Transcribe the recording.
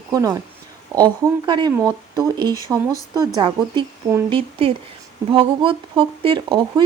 নয়। অহংকারে মত্ত এই সমস্ত জাগতিক পণ্ডিতদের ভগবত ভক্তের।